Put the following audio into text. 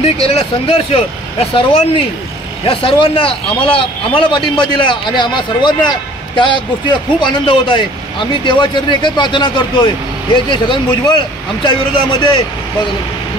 केलेला संघर्ष या सर्वांना आम्हाला पाठिंबा दिला आणि आम्हा सर्वांना त्या गोष्टीचा खूप आनंद होत आहे. आम्ही देवाचरणी एकच प्रार्थना करतोय, हे जे छगन भुजबळ आमच्या विरोधामध्ये.